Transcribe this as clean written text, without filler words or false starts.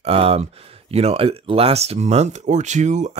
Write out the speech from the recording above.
You know, last month or two,